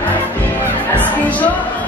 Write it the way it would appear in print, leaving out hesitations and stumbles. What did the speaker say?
Excuse.